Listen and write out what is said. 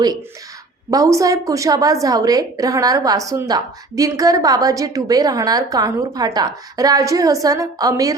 भाऊसाहेब कुशाबा झावरे राहणार वासुंदा, दिनकर बाबाजी ठुबे राहणार कान्हूर फाटा, राजे हसन अमीर.